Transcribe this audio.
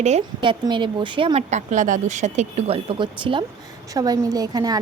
Cat মেরে বসে আমার টাকলা দাদুর সাথে একটু গল্প করছিলাম। সবাই মিলে এখানে।